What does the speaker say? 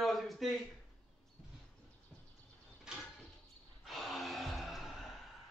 Realise it was deep.